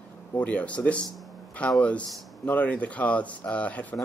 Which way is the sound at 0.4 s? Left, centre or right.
Centre.